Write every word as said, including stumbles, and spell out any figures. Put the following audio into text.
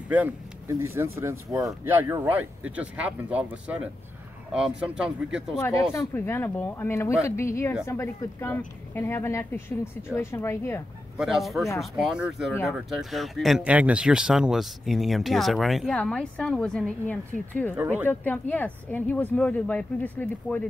Been in these incidents where, yeah, you're right. It just happens all of a sudden. Um, sometimes we get those calls. Well, that's unpreventable. I mean, we But- could be here and yeah. somebody could come and have an active shooting situation right here. So, But as first yeah, it's- yeah. responders that are there to take care of people. And Agnes, your son was in E M T, is that right? Yeah, my son was in the E M T too. Oh, really? It took them, yes, and he was murdered by a previously deported.